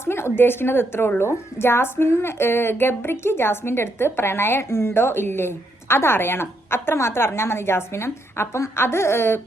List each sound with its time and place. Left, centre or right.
0.0 s a woman's voice: left